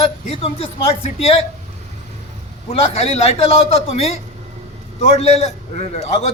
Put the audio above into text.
ही तुमची smart city आहे. पुलाखाली light लावता तुम्ही तोडलेले अगोदर.